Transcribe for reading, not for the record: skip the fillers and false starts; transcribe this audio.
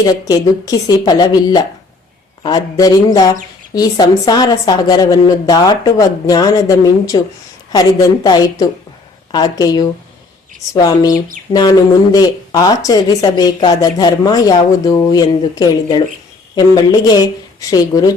ಶರೀರಕ್ಕೆ ದುಃಖಿಸಿ ಫಲವಿಲ್ಲ. ಆದ್ದರಿಂದ ಈ ಸಂಸಾರ ಸಾಗರವನ್ನು ದಾಟುವ ಜ್ಞಾನದ ಮಿಂಚು ಹರಿದಂತಾಯಿತು. ಆಕೆಯು, ಸ್ವಾಮಿ, ನಾನು ಮುಂದೆ ಆಚರಿಸಬೇಕಾದ ಧರ್ಮ ಯಾವುದು ಎಂದು ಕೇಳಿದಳು. ಎಂಬಳ್ಳಿಗೆ ಶ್ರೀ ಗುರು.